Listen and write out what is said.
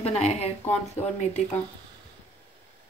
बनाया है कॉर्नफ्लोर मैदे का।